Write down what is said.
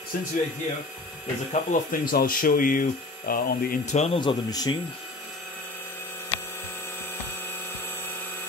Since we're here, there's a couple of things I'll show you on the internals of the machine.